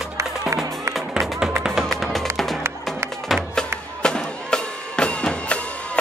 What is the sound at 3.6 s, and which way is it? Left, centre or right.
Music, centre.